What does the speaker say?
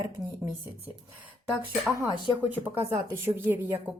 Серпні місяці. Так що, ага, ще хочу показати, що в Єві я купила.